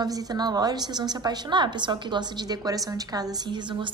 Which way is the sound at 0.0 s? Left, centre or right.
Centre.